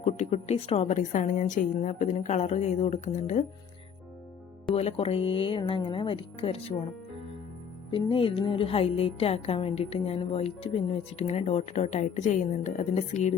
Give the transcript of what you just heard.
കുട്ടി കുട്ടി സ്ട്രോബെറീസാണ് ഞാൻ ചെയ്യുന്നത്. അപ്പോൾ ഇതിന് കളർ ചെയ്ത് കൊടുക്കുന്നുണ്ട്. ഇതുപോലെ കുറേ എണ്ണം അങ്ങനെ വരിക്ക് വരച്ച് പോകണം. പിന്നെ ഇതിനൊരു ഹൈലൈറ്റ് ആക്കാൻ വേണ്ടിയിട്ട് ഞാൻ വൈറ്റ് പെന്ന് വെച്ചിട്ട് ഇങ്ങനെ ഡോട്ട് ഡോട്ടായിട്ട് ചെയ്യുന്നുണ്ട്. അതിന്റെ സീഡ്.